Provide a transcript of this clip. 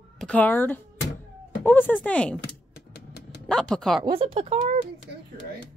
Picard? What was his name? Not Picard. Was it Picard? I think you're right.